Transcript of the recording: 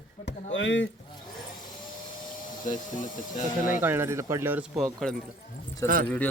तसं नाही कळणार तिला, पडल्यावरच कळन तिला. व्हिडिओ.